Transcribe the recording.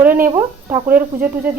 করে নেব। ঠাকুরের পুজো টুজো।